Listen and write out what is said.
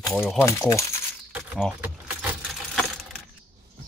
头有换过哦。